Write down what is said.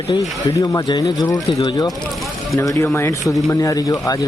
વિડીયોમાં જઈને જરૂરથી જોજો અને વિડીયોમાં એન્ડ સુધી બન્યા રહીજો. આજ.